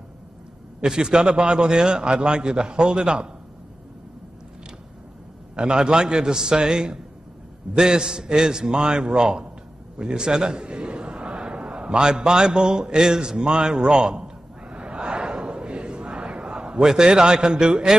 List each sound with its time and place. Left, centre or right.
0.7 s a man's voice: centre
5.6 s a man's voice: right
9.9 s a sound: right
16.9 s a man's voice: centre